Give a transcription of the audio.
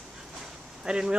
I didn't